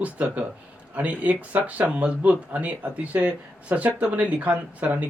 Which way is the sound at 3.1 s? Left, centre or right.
Right.